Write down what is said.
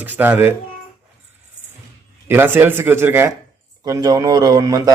Six தான் அது. இதெல்லாம் சேல்ஸுக்கு வச்சுருக்கேன். கொஞ்சம் இன்னும் ஒரு 1 மந்த்.